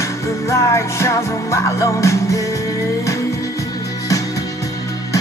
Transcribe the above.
The light shines on my loneliness.